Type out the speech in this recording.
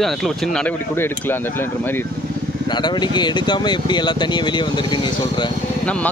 அந்த இடத்துல ஒரு சின்ன நடவடிக்கை கூட எடுக்கல அந்த இடத்துலன்ற மாதிரி இருக்கு. நடவடிக்கை எடுக்காமல் எப்படி எல்லா தண்ணியும் வெளியே வந்திருக்குன்னு நீ சொல்கிற? நான்.